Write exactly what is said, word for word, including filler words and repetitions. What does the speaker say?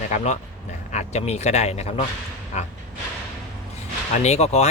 นะครับเนาะนะอาจจะมีก็ได้นะครับเนาะอ่ะ อันนี้ก็ขอให้